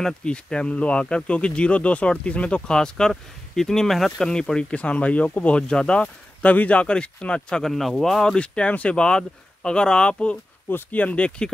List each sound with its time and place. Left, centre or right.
0.0 s speech: centre
8.4 s speech: centre